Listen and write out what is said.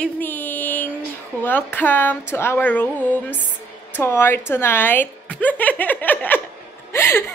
Evening! Welcome to our rooms tour tonight.